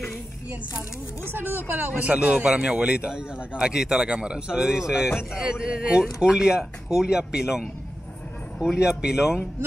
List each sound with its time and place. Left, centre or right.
1.3 s speech: right
2.0 s a man's voice: right